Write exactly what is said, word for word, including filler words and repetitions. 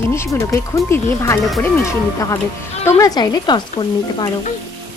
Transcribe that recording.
জিনিসগুলোকে খুন্তি দিয়ে ভালো করে মিশিয়ে নিতে হবে। তোমরা চাইলে টস করে নিতে পারো।